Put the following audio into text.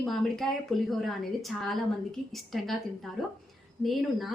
మామిడికాయ పులిహోర అనేది చాలా మందికి ఇష్టంగా తింటారు. నేను నా